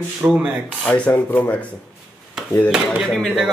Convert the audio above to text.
Pro Max। i7 Pro Max, ये देखो। ये भी मिल जाएगा।